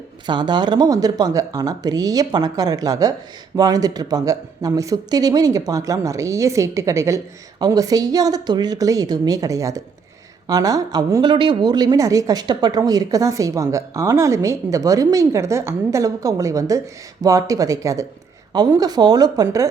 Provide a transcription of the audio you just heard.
சாதாரணமாக வந்திருப்பாங்க, ஆனால் பெரிய பணக்காரர்களாக வாழ்ந்துட்டுருப்பாங்க. நம்மை சுற்றிலுமே நீங்கள் பார்க்கலாம், நிறைய சேட்டு கடைகள். அவங்க செய்யாத தொழில்களே எதுவுமே கிடையாது. ஆனால் அவங்களுடைய ஊர்லேயுமே நிறைய கஷ்டப்படுறவங்க இருக்க தான் செய்வாங்க. ஆனாலுமே இந்த வறுமைங்கிறது அந்த அளவுக்கு அவங்களை வந்து வாட்டி வதைக்காது. அவங்க ஃபாலோ பண்ணுற